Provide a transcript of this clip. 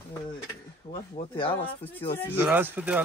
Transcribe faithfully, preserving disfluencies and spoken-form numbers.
Вот, вот и Ава спустилась. Здравствуйте.